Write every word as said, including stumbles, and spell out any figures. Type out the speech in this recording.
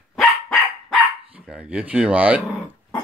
He's gonna get you, mate.